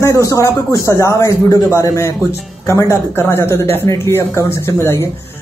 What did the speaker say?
नहीं दोस्तों, अगर आपको कुछ सुझाव है इस वीडियो के बारे में, कुछ कमेंट आप करना चाहते हो तो डेफिनेटली आप कमेंट सेक्शन में जाइए।